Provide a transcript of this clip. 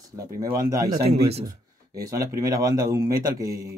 La primera banda y Saint No la tengo Vitus. esa. Son las primeras bandas de doom metal que